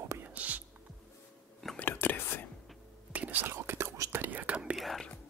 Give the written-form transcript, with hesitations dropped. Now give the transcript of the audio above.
Fobias. Número 13. ¿Tienes algo que te gustaría cambiar